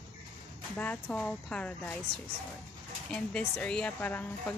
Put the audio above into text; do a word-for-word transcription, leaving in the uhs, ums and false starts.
Batol Paradise Resort. And this area, parang pag